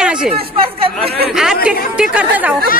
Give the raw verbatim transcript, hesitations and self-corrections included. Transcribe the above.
यहाँ से। आप टिक टिक करते जाओ।